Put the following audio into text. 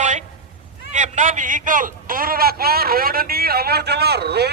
હોય એમના વ્હીકલ દૂર રાખવા, રોડની અવર જવર. રોડ.